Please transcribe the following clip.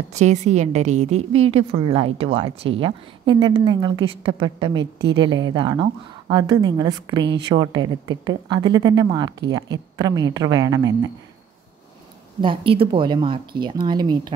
Purchase ചെയ്യേണ്ട രീതി video ഫുള്ളായിട്ട് വാച്ച് ചെയ്യുക. എന്നിട്ട് നിങ്ങൾക്ക് ഇഷ്ടപ്പെട്ട മെറ്റീരിയൽ ഏതാണോ അത് നിങ്ങൾ സ്ക്രീൻഷോട്ട് എടുത്തിട്ട് അതിൽ തന്നെ മാർക്ക് ചെയ്യുക എത്ര മീറ്റർ വേണമെന്ന്. ഇതുപോലെ മാർക്ക് ചെയ്യുക. 4 മീറ്റർ.